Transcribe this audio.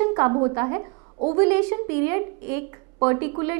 कब होता है? ओव्यूलेशन पीरियड एक पर्टिकुलर।